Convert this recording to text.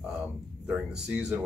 during the season.